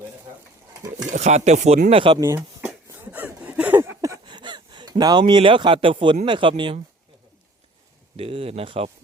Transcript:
ขาดแต่ฝนนะครับนี่ หนาวมีแล้วขาดแต่ฝนนะครับนี่ เด้อนะครับ